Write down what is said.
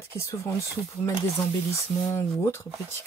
Qui s'ouvre en dessous pour mettre des embellissements ou autres petits.